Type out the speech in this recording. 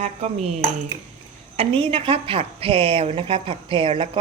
ก็มี อันนี้นะคะผักแพวนะคะ ผักแพวแล้วก็